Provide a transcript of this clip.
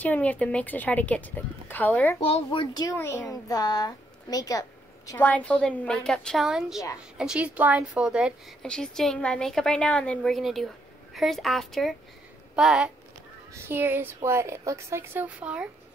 And we have to mix to try to get to the color. Well, we're doing the makeup challenge. Blindfolded makeup challenge. Yeah. And she's blindfolded, and she's doing my makeup right now, and then we're going to do hers after. But here is what it looks like so far.